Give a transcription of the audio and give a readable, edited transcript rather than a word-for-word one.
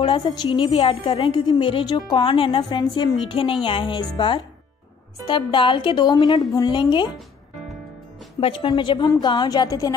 थोड़ा सा चीनी भी ऐड कर रहे हैं क्योंकि मेरे जो कॉर्न है ना फ्रेंड्स, ये मीठे नहीं आए हैं इस बार। तब डाल के 2 मिनट भून लेंगे। बचपन में जब हम गांव जाते थे ना।